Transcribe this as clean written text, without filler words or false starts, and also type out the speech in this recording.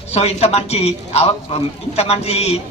So ఇంత మంచి.